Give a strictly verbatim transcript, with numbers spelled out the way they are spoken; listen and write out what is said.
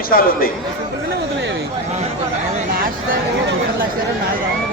నిమిషాలు ఉంది. Last time last year నాలుగు.